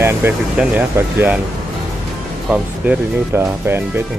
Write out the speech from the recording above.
PNP Vixion ya, bagian komstir ini udah PNP.